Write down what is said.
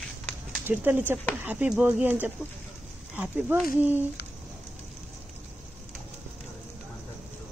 చిరుతల్లి చెప్పు, హ్యాపీ భోగి అని చెప్పు. హ్యాపీ భోగి.